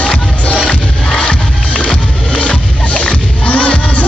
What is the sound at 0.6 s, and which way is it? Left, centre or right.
Music, left.